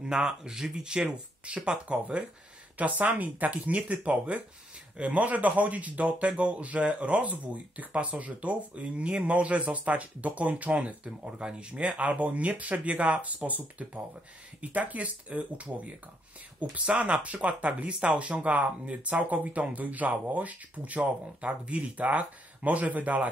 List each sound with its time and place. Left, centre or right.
0.0 s speech: centre; by 11.0 s right
11.2 s speech: right
11.9 s speech: right